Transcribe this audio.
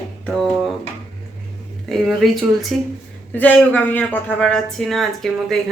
তো এইভাবেই চলছি। তো যাই হোক, আমি আর কথা বাড়াচ্ছি না আজকের মধ্যে।